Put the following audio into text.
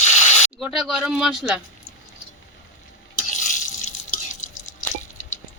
গোটা গরম মশলা।